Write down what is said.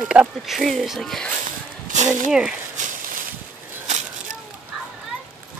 Like up the tree, there's like one here.